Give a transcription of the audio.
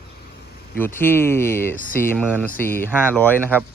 อยู่ที่ 44,500 นะครับ